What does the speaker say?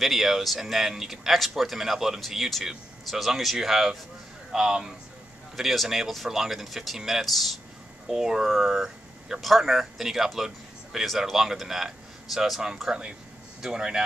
Videos, and then you can export them and upload them to YouTube. So as long as you have videos enabled for longer than 15 minutes or your partner, then you can upload videos that are longer than that. So that's what I'm currently doing right now.